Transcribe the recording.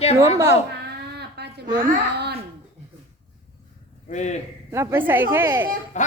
หลวมบ่ ค่ะป้าจรวน เว้ย เราไปใส่แค่